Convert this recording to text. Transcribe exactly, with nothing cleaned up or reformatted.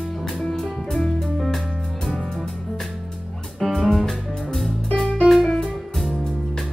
(no speech)